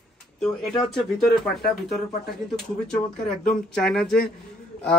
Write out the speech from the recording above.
তো এটা হচ্ছে ভিতরের পাটটা। ভিতরের পাটটা কিন্তু খুবই চমৎকার, একদম চায়না যে।